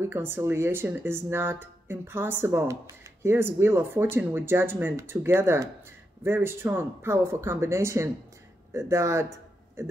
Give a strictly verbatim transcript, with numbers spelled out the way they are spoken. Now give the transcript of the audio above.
Reconciliation is not impossible. Here's Wheel of Fortune with Judgment together. Very strong, powerful combination that.